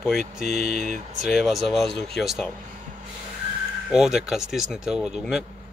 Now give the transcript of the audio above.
Napojiti creva za vazduh i ostalo. Ovde kad stisnete ovo dugme,